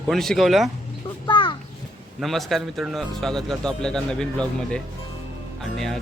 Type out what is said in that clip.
कोणी शिकवलं? नमस्कार मित्रांनो, स्वागत करतो आपल्या एका नवीन ब्लॉगमध्ये. आणि आज